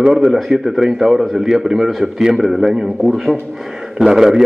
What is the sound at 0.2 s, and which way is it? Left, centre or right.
A man's voice, centre.